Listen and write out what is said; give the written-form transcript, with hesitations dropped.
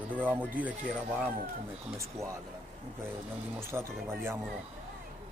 Dovevamo dire chi eravamo come squadra. Comunque abbiamo dimostrato che valiamo.